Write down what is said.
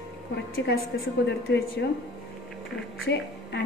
കുറച്ച് കസ്കസ് കുതിർത്ത് വെച്ചു, കുറച്ച്.